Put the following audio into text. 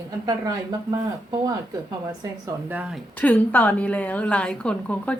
อันตรายมากๆ เพราะว่าเกิดภาวะแทรกซ้อนได้ ถึงตอนนี้แล้วหลายคนคงเข้า